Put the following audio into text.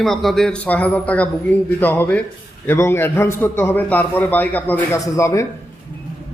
আপনাদের 6000 টাকা বুকিং দিতে হবে এবং অ্যাডভান্স করতে হবে, তারপরে বাইক আপনাদের কাছে যাবে।